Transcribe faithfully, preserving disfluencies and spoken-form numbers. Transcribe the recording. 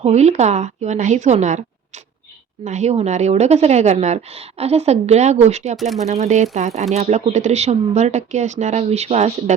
होईल का किंवा नाहीच होणार, नाही होणार, एवढं कसं काय करणार, अशा सगळ्या गोष्टी आपल्या मनामध्ये येतात आणि आपला कुठेतरी शंभर टक्के असणारा विश्वास.